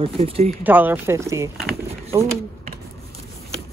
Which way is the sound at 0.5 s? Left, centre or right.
Centre.